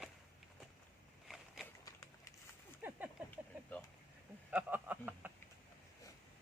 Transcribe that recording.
Ito.